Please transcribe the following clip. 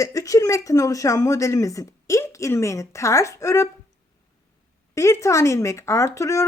3 ilmekten oluşan modelimizin ilk ilmeğini ters örüp bir tane ilmek artırıyoruz.